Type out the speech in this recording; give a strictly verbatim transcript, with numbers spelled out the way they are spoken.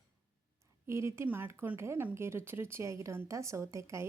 ಈ ರೀತಿ ಮಾಡಿಕೊಂಡ್ರೆ ನಮಗೆ ರುಚಿ ರುಚಿಯಾಗಿರುವಂಥ ಸೌತೆಕಾಯಿ.